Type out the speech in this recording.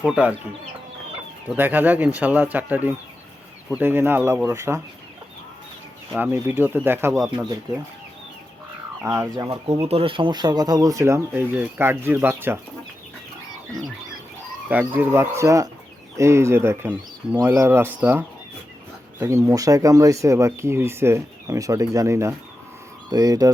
ফোটা আর কি। তো দেখা যাক ইনশাল্লাহ 4টা ডিম ফুটে কিনা, আল্লাহ ভরসা। আমি ভিডিওতে দেখাবো আপনাদেরকে। আর যে আমার কবুতরের সমস্যার কথা বলছিলাম, এই যে কাকজির বাচ্চা, কাকজির বাচ্চা, এই যে দেখেন ময়লার রাস্তা, এটা কি মশায় কামড়াইছে বা কি হইছে আমি সঠিক জানি না। তো এটার